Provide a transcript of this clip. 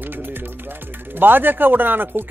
பாஜகவுடனான.